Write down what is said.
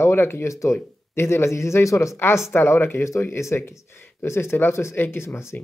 Hora que yo estoy, desde las 16 horas hasta la hora que yo estoy, es X. Entonces este lapso es X más 5.